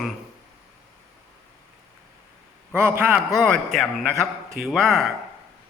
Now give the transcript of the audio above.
ก็ภาพก็แจ่มนะครับ ถือว่า